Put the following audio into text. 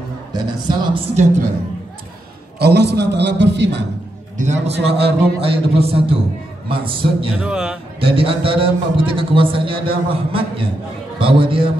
Dan salam sejahtera. Allah SWT berfirman di dalam surah Ar-Rum ayat 21, maksudnya, dan di antara membuktikan kuasanya dan rahmatnya, bahawa dia